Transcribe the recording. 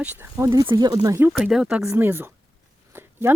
Бачите? От дивіться, є одна гілка, йде отак знизу. Я